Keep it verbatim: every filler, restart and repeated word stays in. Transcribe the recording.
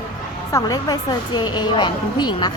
ส่องเลขใบ cert จี ไอ เอ แหวนคุณผู้หญิงนะคะ